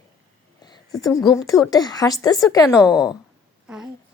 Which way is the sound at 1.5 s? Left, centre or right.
Centre.